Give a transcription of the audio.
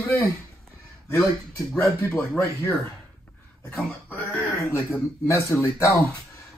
They like to grab people like right here. They come like a Mestre Leitão.